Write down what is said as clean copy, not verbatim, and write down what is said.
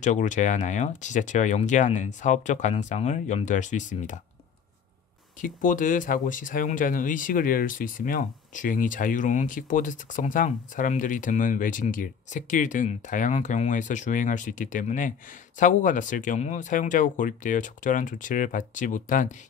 적으로 제한하여 지자체와 연계하는 사업적 가능성을 염두할 수 있습니다. 킥보드 사고 시 사용자는 의식을 잃을 수 있으며 주행이 자유로운 킥보드 특성상 사람들이 드문 외진길, 샛길 등 다양한 경우에서 주행할 수 있기 때문에 사고가 났을 경우 사용자가 고립되어 적절한 조치를 받지 못한